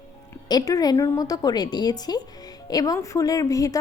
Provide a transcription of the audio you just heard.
একটু রেণুর মতো করে দিয়েছি এবং ফুলের ভিতর।